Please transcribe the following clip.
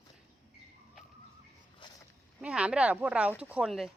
ไม่หาไม่ได้หรอกพวกเราทุกคนเลย